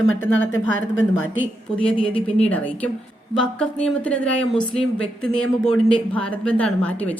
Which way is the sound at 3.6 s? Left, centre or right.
Centre.